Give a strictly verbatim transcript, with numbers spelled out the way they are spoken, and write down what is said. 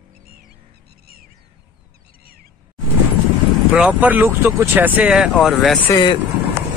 Proper look तो कुछ ऐसे है और वैसे।